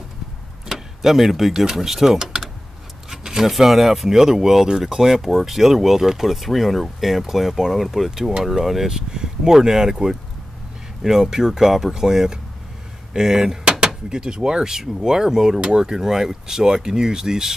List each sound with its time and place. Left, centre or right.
0.7 s speech: centre
8.8 s speech: centre